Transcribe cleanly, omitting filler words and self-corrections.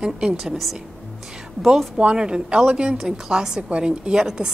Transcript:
and intimacy. Both wanted an elegant and classic wedding, yet at the